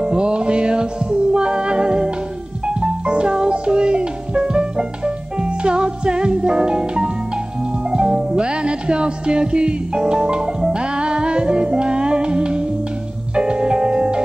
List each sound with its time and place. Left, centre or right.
0.0 s music: right